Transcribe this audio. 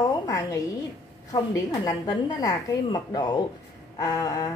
Mà nghĩ không điển hình lành tính đó là cái mật độ.